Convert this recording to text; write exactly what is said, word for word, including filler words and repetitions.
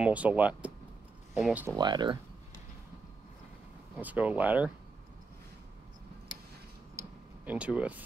Almost a la- almost a ladder. Let's go ladder into a.